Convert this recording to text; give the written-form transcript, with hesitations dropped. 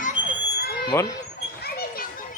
বল।